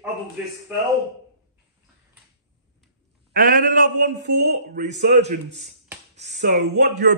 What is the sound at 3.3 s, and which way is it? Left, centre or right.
A man's voice, right.